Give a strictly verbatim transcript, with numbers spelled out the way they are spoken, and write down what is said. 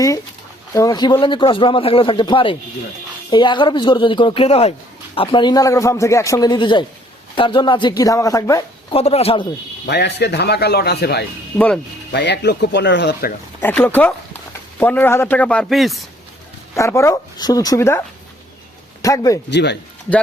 এবং কি বললেন যে ক্রস ব্রাহ্মা থাকলেও থাকতে পারে। এই এগারো পিস গরু যদি কোনো ক্রেতা ভাই আপনার ইনাল এগ্রো ফার্ম থেকে একসঙ্গে নিতে চায়, তার জন্য আজকে কি ধামাকা থাকবে, কত টাকা ছাড় হবে? ভাই, আজকে ধামাকা লট আছে ভাই। বলেন। ভাই, এক লক্ষ পনেরো হাজার টাকা। এক লক্ষ পনেরো হাজার টাকা পার পিস, তারপরেও সুযোগ সুবিধা থাকবে। জি ভাই।